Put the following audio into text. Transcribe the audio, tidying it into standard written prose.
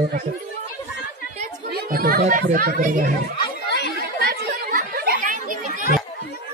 आटोकाट प्रयत्न करत आहे.